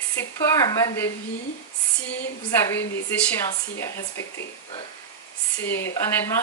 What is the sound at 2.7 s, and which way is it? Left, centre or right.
Speech, centre.